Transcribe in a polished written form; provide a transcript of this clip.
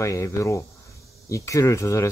앱으로 EQ를 조절해서.